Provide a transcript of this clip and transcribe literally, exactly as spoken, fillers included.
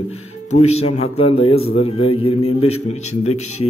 Bu işlem haklarla yazılır ve yirmi yirmi beş gün içinde kişiye